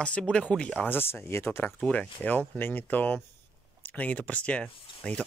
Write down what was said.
Asi bude chudý, ale zase je to traktůrek, jo, není to.